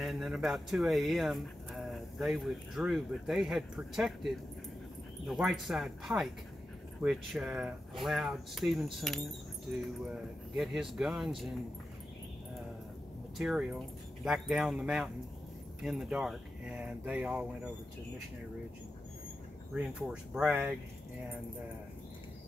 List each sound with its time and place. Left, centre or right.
0.0 s speech: centre
13.4 s speech: centre
19.7 s speech: centre